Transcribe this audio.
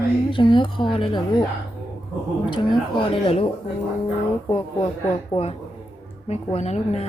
จะเงื้อคอเลยเหรอลูก จะเงื้อคอเลยเหรอลูกโอ้กลัวกลัวกลัวกลัว ไม่กลัวนะลูกนะ